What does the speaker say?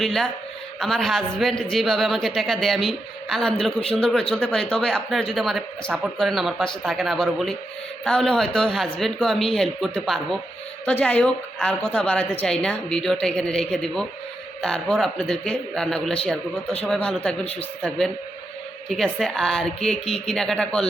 আলহামদুলিল্লাহ আমার হাজব্যান্ড যেভাবে আমাকে টাকা দেয় আমি আলহামদুলিল্লাহ খুব সুন্দর করে চলতে পারি। তবে আপনারা যদি আমার সাপোর্ট করেন, আমার পাশে থাকেন, আবারও বলি, তাহলে হয়তো হাজব্যান্ডকেও আমি হেল্প করতে পারবো। তো যাই হোক, আর কথা বাড়াতে চাই না, ভিডিওটা এখানে রেখে দেবো, তারপর আপনাদেরকে রান্নাগুলো শেয়ার করবো। তো সবাই ভালো থাকবেন, সুস্থ থাকবেন, ঠিক আছে। আর কে কী কেনাকাটা করলেন?